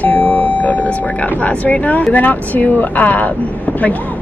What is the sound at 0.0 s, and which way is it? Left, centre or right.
Doorbell, left.